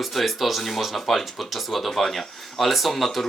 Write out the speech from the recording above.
To jest to, że nie można palić podczas ładowania, ale są na to